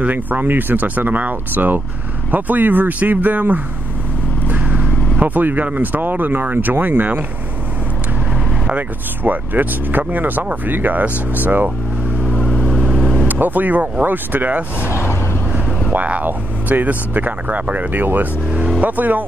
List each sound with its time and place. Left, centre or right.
0.0 s speech: right
4.5 s vehicle: right
5.7 s speech: right
9.2 s speech: right
13.3 s speech: right
15.9 s speech: right